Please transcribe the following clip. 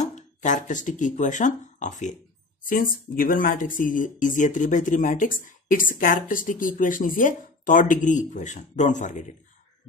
Characteristic equation of A. Since given matrix is a 3 by 3 matrix, its characteristic equation is a third degree equation. Don't forget it.